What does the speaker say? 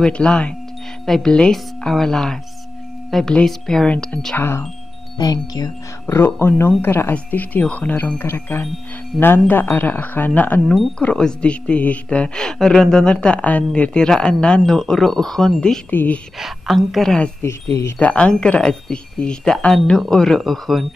Light. They bless our lives. They bless parent and child. Thank you. Ro ononkara as dichti ochonaronkarakan. Nanda ara achana anunkro os dichti hichte. Rondonarta andirti ra anano ro ochon dichti hich. Ankara as dichti hichte. Ankara as dichti hichte. Anu oro ochon.